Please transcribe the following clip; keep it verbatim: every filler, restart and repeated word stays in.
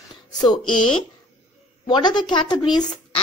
So A, what are the categories?